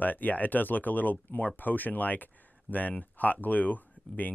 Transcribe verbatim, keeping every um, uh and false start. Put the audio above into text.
But yeah, it does look a little more potion-like than hot glue being.